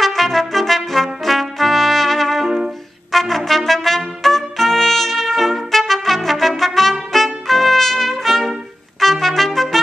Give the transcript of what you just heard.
(no speech)